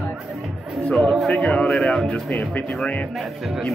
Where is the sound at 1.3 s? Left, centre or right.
Centre.